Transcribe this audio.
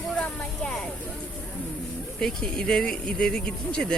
Burama geldi. Peki ileri ileri gidince de.